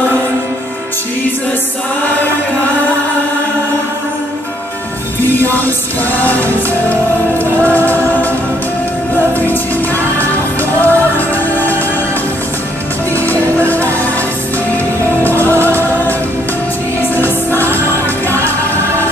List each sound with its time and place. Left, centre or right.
5.2 s music: left
10.8 s music: left
13.1 s music: left
15.2 s music: left